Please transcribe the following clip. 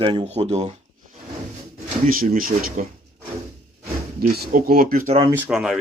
День уходило. Більше мішочка. Десь около півтора мішка навіть.